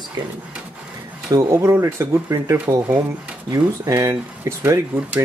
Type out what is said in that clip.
Scanning. So overall it's a good printer for home use and it's very good printer.